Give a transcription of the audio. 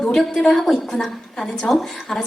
노력들을 하고 있구나라는 점 알아.